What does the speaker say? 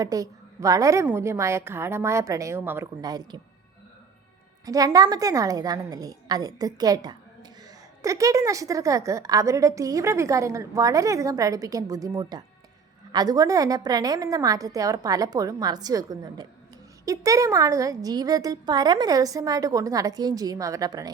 വളരെ മൂല്യമായ ഗാഢമായ പ്രണയവും അവർക്കുണ്ടായിരിക്കും. രണ്ടാമത്തെ നാൾ ഏതാണെന്നല്ലേ? അതെ, തൃക്കേട്ട. തൃക്കേട്ട നക്ഷത്രക്കാർക്ക് അവരുടെ തീവ്ര വികാരങ്ങൾ വളരെയധികം പ്രകടിപ്പിക്കാൻ ബുദ്ധിമുട്ടാണ്. അതുകൊണ്ട് തന്നെ പ്രണയം എന്ന മാറ്റത്തെ അവർ പലപ്പോഴും മറച്ചു വെക്കുന്നുണ്ട്. ഇത്തരം ആളുകൾ ജീവിതത്തിൽ പരമരഹസ്യമായിട്ട് കൊണ്ട് നടക്കുകയും ചെയ്യും അവരുടെ പ്രണയം.